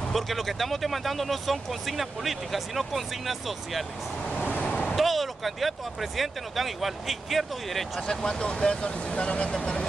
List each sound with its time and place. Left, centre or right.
0.1 s speech: centre
4.4 s vehicle: left
4.9 s speech: centre
8.1 s speech: centre